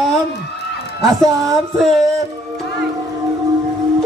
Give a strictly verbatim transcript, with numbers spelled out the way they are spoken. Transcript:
ม อ่ะสามสี่